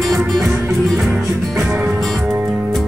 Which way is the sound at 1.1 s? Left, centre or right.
Centre.